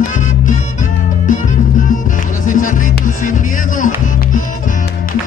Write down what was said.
Ahora sí, Charrito, sin miedo.